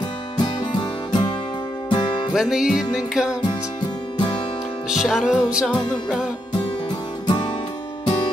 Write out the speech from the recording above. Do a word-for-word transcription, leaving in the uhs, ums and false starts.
When the evening comes, the shadows on the run.